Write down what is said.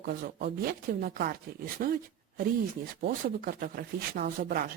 Показу об'єктів на карті існують різні способи картографічного зображення.